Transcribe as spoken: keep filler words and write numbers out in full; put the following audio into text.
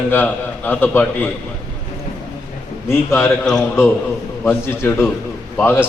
నాతో పాటు మీ కార్యక్రమంలో మంచి చెడు బాగా.